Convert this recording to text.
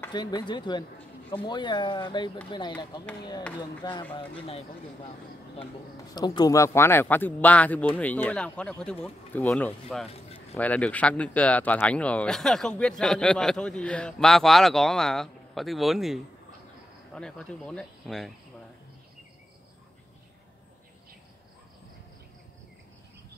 Trên bến dưới thuyền có mỗi đây bên này là có cái đường ra và bên này có cái đường vào, toàn bộ sông. Ông trùm khóa này khóa thứ 3, thứ 4 rồi nhỉ? Tôi làm khóa này khóa thứ 4. Thứ 4 rồi. Vâng. Vậy là được sắc đức tòa thánh rồi. Không biết sao nhưng mà thôi thì ba khóa là có mà, khóa thứ 4 thì khóa này khóa thứ 4 đấy. Này. Vâng.